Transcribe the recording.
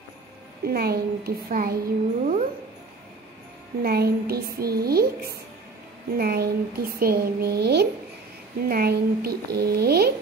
95, 96, 97, 98.